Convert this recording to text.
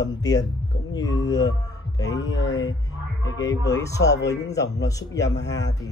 Tầm tiền cũng như cái với so với những dòng loa sub Yamaha thì.